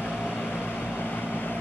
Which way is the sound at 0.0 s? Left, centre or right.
Left.